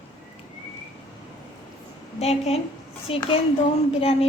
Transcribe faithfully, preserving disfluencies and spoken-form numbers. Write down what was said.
দেখেন, চিকেন দম বিরিয়ানি।